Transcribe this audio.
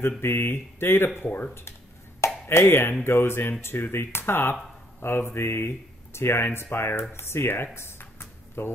The B data port. AN goes into the top of the TI-Nspire CX. The